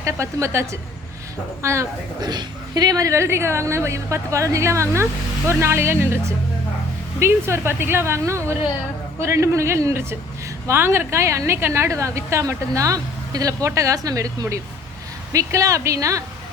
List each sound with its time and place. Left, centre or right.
0.0 s a woman's voice: right
2.2 s a woman's voice: right